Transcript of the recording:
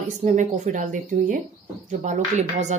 इसमें मैं कॉफ़ी डाल देती हूँ, ये जो बालों के लिए बहुत ज़्यादा।